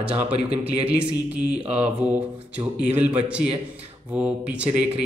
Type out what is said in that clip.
जहाँ पर you can clearly see कि वो जो एविल बच्ची है वो पीछे देख रही।